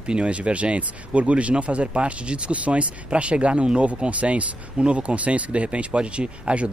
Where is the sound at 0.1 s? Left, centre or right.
Right.